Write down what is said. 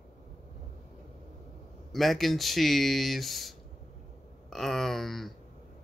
Mac and cheese.